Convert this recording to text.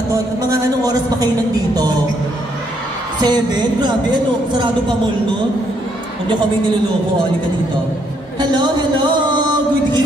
Mga anong oras pa kayo nandito? 7? Grabe, ano? Sarado pa mall nun? Huwag niyo kami niloloko. Halika dito. Hello, hello! Good